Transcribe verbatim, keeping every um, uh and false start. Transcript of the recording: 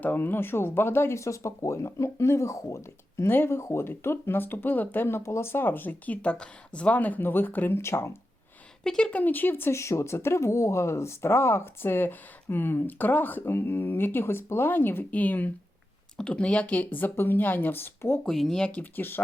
Там, ну, що в Багдаді все спокійно. Ну, не виходить. Не виходить. Тут наступила темна полоса в житті так званих нових кримчан. П'ятірка мечів — це що? Це тривога, страх, це м, крах м, якихось планів, і тут ніякі запевняння в спокої, ніякі втішання.